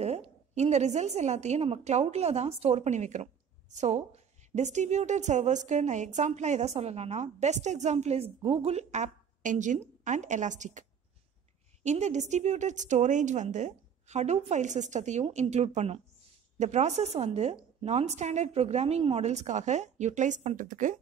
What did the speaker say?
இந்த ரிசல்ட்ஸ் எல்லாத்தையும் நம்ம க்ளவுடில் தான் ஸ்டோர் பண்ணி வைக்கிறோம். ஸோ டிஸ்ட்ரிபியூட்டட் சர்வர்ஸ்க்கு நான் எக்ஸாம்பிளாக எதாவது சொல்லலாம்னா, best example is Google App Engine and Elastic. இந்த டிஸ்ட்ரிபியூட்டட் ஸ்டோரேஜ் வந்து ஹடூப் ஃபைல் சிஸ்டத்தையும் இன்க்ளூட் பண்ணும். இந்த ப்ராசஸ் வந்து நான் ஸ்டாண்டர்ட் ப்ரோக்ராமிங் மாடல்ஸ்க்காக யூட்டிலைஸ் பண்ணுறதுக்கு.